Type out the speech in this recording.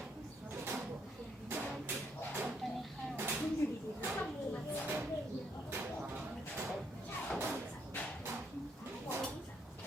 ลงไปเลยค่ะ